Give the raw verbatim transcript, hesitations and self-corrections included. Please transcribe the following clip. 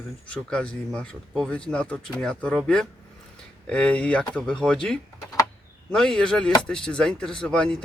Więc przy okazji masz odpowiedź na to, czym ja to robię i jak to wychodzi. No i jeżeli jesteście zainteresowani.